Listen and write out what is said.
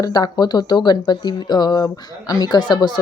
दाखवत होतो गणपती आम्ही कसं बसवतो.